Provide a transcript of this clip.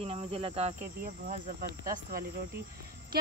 ने मुझे लगा के दिया बहुत ज़बरदस्त वाली रोटी। क्या।